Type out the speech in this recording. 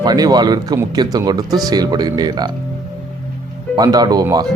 பணி வாழ்விற்கு முக்கியத்துவம் கொடுத்து செயல்படுகின்றேனா? மன்றாடுவோமாக.